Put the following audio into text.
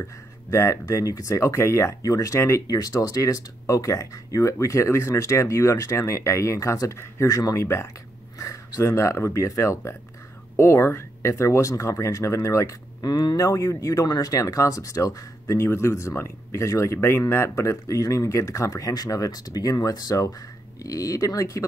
That then you could say, okay, yeah, you understand it, you're still a statist, okay. We can at least understand you understand the idea and concept, here's your money back. So then that would be a failed bet. Or if there wasn't comprehension of it and they were like, no, you don't understand the concept still, then you would lose the money. Because you're like betting that, but you didn't even get the comprehension of it to begin with, so you didn't really keep up.